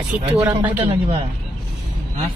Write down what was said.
Situ orang parking. Lagi bang.